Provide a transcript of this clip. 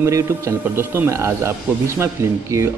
मेरे YouTube channel पर। दोस्तों मैं आज आपको भीष्मा फिल्म की।